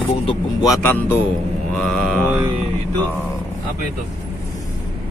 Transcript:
Untuk pembuatan tuh. Oh, itu apa itu?